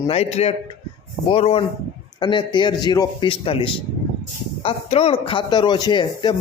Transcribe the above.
Nitrate, boron અને 13-0-45, આ ત્રણ ખાતરો છે તે.